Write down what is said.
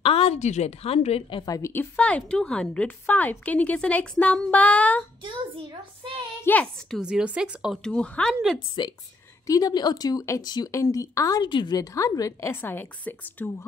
R-D red 100, F-I-V-E 5, 205. Can you guess the next number? 206. Yes, 206 or 206. TWO2 HUNDRED red 100, SIX 6, 200.